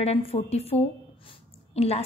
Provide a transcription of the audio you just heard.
144. In last.